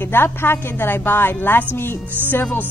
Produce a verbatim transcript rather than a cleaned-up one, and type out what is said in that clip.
That packet that I buy lasts me several